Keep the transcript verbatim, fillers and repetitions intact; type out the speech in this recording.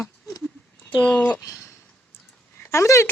তো আমি তো।